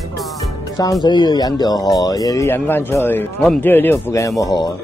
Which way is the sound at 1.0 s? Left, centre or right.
Centre.